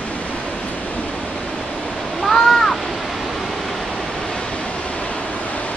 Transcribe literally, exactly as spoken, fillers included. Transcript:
Mom.